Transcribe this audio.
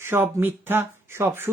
সব মিথ্যা, সব।